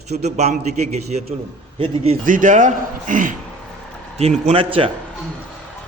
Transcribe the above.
শুধু বাম দিকে ঘেঁষিয়ে চলুন, এদিকে যেটা তিন কোনাচ্চা।